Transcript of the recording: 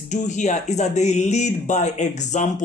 Do here is that they lead by example.